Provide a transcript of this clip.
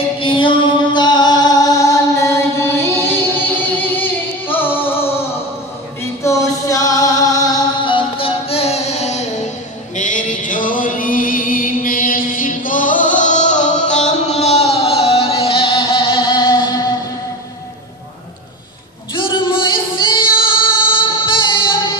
नेकियों का नहीं कोई तो शफ़क़त, मेरी झोली में अश्कों का अंबार है। जुर्म इस्यां पे।